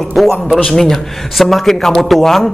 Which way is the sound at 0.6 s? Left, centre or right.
Centre.